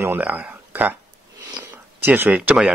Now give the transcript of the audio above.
用的啊，看进水这么严。